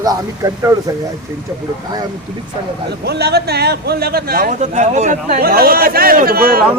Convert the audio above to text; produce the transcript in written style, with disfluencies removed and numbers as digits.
आम्ही कंटाळलो सगळ्या त्यांच्या पुढे काय आम्ही, तुम्हीच सांगा काय. फोन लागत नाही, फोन लागत नाही. लावतच नाही.